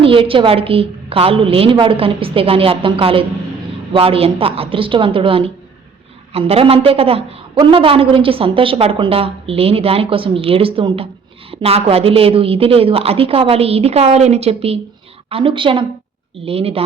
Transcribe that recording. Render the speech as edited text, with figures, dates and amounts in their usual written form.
ఏడ్చేవాడికి కాళ్ళు లేనివాడు కనిపిస్తే గాని అర్థం కాలేదు వాడు ఎంత అదృష్టవంతుడు అని. అందరం అంతే కదా, ఉన్న దాని గురించి సంతోషపడకుండా లేని దానికోసం ఏడుస్తూ ఉంటాం. నాకు అది లేదు, ఇది లేదు, అది కావాలి, ఇది కావాలి అని చెప్పి అనుక్షణం లేని.